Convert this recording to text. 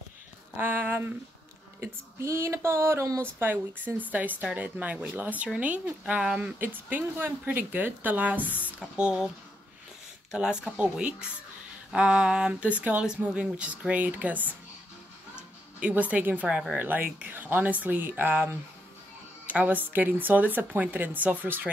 It's been about almost 5 weeks since I started my weight loss journey. It's been going pretty good the last couple weeks. The scale is moving, which is great because it was taking forever. Like, honestly, I was getting so disappointed and so frustrated.